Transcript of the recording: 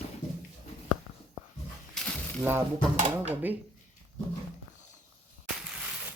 Labo pag ano, gabi.